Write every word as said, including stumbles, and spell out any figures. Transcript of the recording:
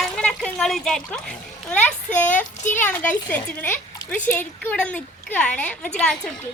അങ്ങനെയൊക്കെ നിങ്ങൾ വിചാരിക്കും. ഇവിടെ സേഫ്റ്റിയിലാണ് ഗൈസ് വെച്ചിരിക്കണേ. ഇവിടെ ശരിക്കും ഇവിടെ നിൽക്കുകയാണ്. വെച്ച് കാണിച്ചു കൊടുക്കും.